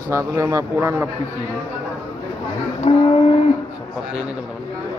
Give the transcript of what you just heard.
150-an lebih ini. Seperti ini teman-teman.